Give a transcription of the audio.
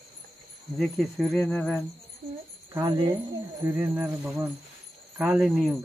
जे कि सूर्यनारायण काले, सूर्यनारायण भगवान काले नहीं।